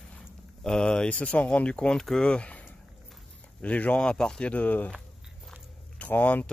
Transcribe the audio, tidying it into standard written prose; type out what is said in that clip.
Ils se sont rendus compte que les gens à partir de 30,